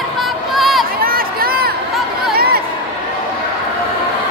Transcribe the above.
Fokus. Ayo, Asga. Fokus.